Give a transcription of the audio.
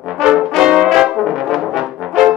(no speech)